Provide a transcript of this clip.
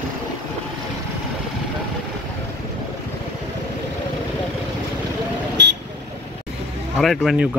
Alright, when you